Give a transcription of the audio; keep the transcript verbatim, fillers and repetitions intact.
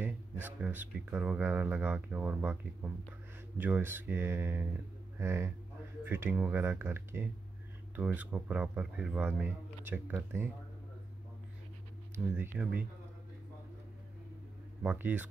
इसका स्पीकर वगैरह लगा के और बाकी को जो इसके है फिटिंग वगैरह करके तो इसको प्रॉपर फिर बाद में चेक करते हैं। ये देखिए अभी बाकी इसको।